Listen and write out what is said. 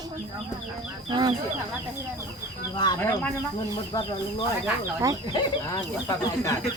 ว่าเด้อเงินหมดบัตรลุงน้อยเด้อ ไป ภาพบรรยากาศ